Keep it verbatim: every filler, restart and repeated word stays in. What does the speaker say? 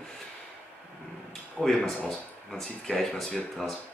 Probieren wir es aus. Man sieht gleich, was wird draus.